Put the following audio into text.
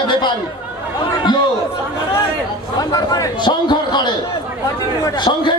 व्यापारी यो शङ्कर कडे। शङ्कर।